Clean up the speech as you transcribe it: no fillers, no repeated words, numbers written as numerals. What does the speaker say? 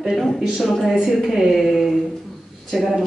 Pero iso non quere dicir que chegáramos.